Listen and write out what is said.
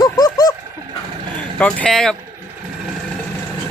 ของแท้ครับ